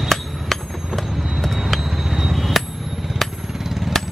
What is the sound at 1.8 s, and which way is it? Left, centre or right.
Bicycle bell, centre.